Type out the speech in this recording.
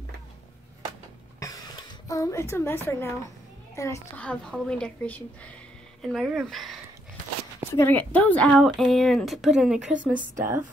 It's a mess right now, and I still have Halloween decorations in my room. So I gotta get those out and put in the Christmas stuff.